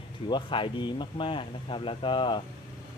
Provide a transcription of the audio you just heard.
ถือว่าขายดีมากๆนะครับ แล้วก็